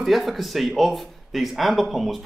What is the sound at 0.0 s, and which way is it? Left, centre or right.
Speech, centre.